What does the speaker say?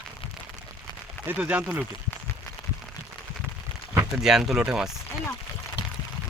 এই তো জ্যান্ত লোটে। একটা জ্যান্ত লোটে মাছ। এই নাও।